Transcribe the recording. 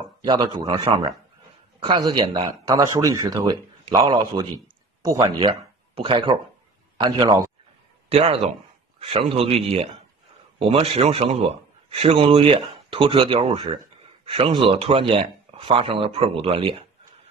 压到主绳上面。看似简单，当它受力时，它会牢牢锁紧，不缓结，不开扣，安全牢固。第二种，绳头对接。我们使用绳索施工作业拖车吊物时，绳索突然间发生了破骨断裂。